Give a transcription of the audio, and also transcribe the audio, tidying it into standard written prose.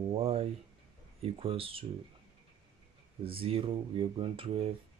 Y equals to 0, we are going to have